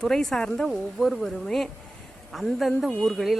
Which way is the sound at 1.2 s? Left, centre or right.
Centre.